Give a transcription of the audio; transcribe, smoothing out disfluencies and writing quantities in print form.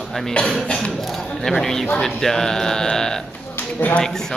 I mean, I never knew you could make so